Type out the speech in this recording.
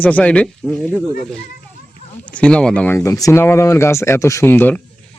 চাচা, এটা চীনা বাদাম, একদম চীনা বাদামের গাছ এত সুন্দর।